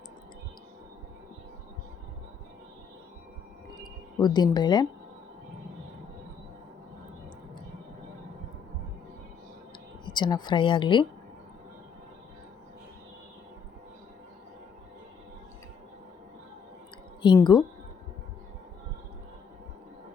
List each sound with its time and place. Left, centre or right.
4.2 s speech: centre
10.1 s speech: centre
17.2 s speech: centre